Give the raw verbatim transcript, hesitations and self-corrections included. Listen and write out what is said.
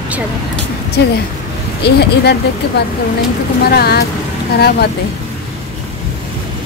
अच्छा अच्छा गया। इधर देख के बात करो, नहीं तो तुम्हारा आँख खराब आते।